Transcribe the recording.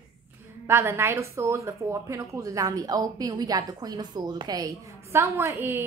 By the Knight of Swords, the Four of Pentacles is on the open. We got the Queen of Swords, okay? Someone